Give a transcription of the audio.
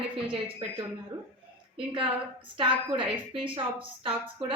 Fill చేసి పెట్టి ఉన్నారు. ఇంకా స్టాక్ కూడా FP shop stocks కూడా.